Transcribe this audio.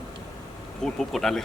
พูดปุ๊บกดดันเลย